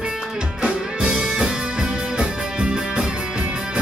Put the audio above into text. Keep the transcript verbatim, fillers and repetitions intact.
(no speech)